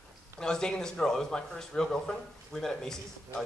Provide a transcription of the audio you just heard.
And I was dating this girl. It was my first real girlfriend. We met at Macy's.